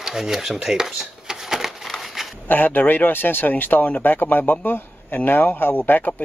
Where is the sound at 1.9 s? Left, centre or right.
Centre.